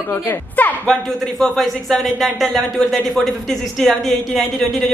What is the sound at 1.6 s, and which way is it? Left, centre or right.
Speech, centre.